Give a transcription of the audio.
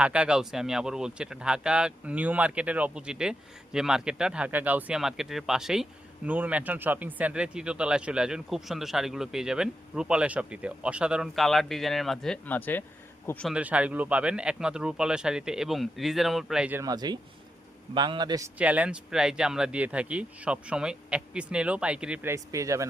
ঢাকা গাউসিয়া, আমি আবার বলছি, এটা ঢাকা নিউ মার্কেটের অপোজিটে যে মার্কেটটা, ঢাকা গাউসিয়া মার্কেটের পাশেই নূর ম্যানশন শপিং সেন্টারে তৃতীয়তলায় চলে আসবেন। খুব সুন্দর শাড়িগুলো পেয়ে যাবেন রূপালয় শপটিতে। অসাধারণ কালার ডিজাইনের মাঝে মাঝে খুব সুন্দর শাড়িগুলো পাবেন একমাত্র রূপালয় শাড়িতে এবং রিজনেবল প্রাইজের মাঝেই। বাংলাদেশ চ্যালেঞ্জ প্রাইজে আমরা দিয়ে থাকি সবসময়, এক পিস নিলেও পাইকারি প্রাইস পেয়ে যাবেন।